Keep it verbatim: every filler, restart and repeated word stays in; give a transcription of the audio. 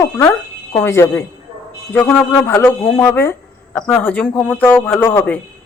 আপনার কমে যাবে। যখন আপনার ভালো ঘুম হবে, আপনার হজম ক্ষমতাও ভালো হবে।